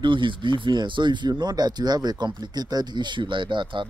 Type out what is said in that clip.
Do his BVN. So if you know that you have a complicated issue like that, I